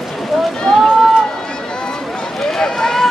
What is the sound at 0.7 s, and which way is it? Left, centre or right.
Run, centre.